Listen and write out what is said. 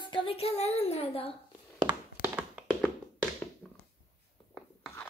Ska vi kalla den här då?